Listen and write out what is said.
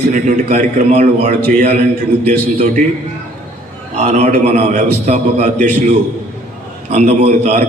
చేసినటువంటి కార్యక్రమాలు వాళ్ళు చేయాలనే ఉద్దేశంతో ఆనాడు మన వ్యవస్థాపక అధ్యక్షులు నందమూరి తారక.